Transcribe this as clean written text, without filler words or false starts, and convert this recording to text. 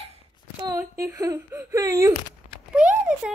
Oh, you. Where is